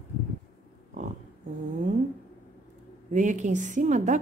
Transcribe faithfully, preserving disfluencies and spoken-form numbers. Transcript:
Ó, um. Vem aqui em cima da